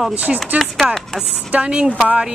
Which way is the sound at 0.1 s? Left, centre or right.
Right.